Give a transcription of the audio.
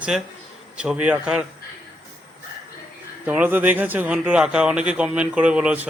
ছবি আঁকার। তোমরা তো দেখেছো ঘন্টুর আঁকা, অনেকে কমেন্ট করে বলেছো।